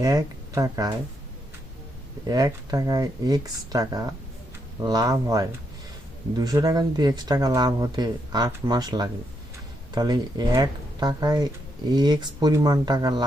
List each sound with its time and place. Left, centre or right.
0.0 s speech: centre
2.2 s speech: centre